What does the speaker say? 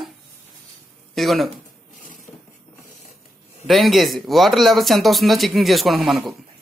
ఇదిగోండి drain gauge, water levels ఎంత వస్తుందో చెకింగ్ చేసుకోవడానికి మనకు.